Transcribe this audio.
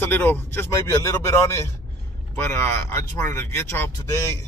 A little, just maybe a little bit on it, but I just wanted to get y'all up to date.